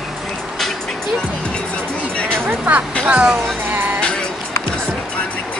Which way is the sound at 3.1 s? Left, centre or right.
Right.